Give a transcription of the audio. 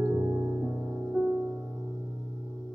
(no speech)